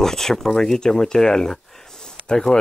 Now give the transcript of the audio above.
Лучше помогите материально. Так вот.